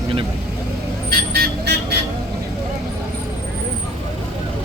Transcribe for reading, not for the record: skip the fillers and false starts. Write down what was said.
ഇങ്ങനെ പിടിക്കും.